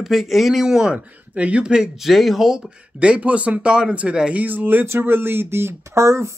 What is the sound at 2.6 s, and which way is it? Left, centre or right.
Speech, right.